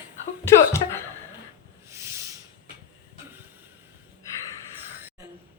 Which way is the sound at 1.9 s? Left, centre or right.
Centre.